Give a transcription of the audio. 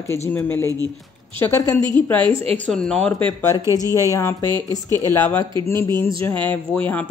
KG में मिलेगी। शकरकंदी की प्राइस 109 रुपये पर केजी है यहाँ पे। इसके अलावा किडनी बीन्स जो हैं वो यहाँ पे।